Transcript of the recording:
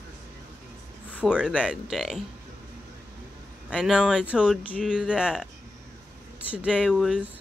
for that day. I know I told you that today was